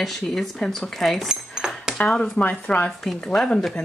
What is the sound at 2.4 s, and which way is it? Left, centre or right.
Speech, left.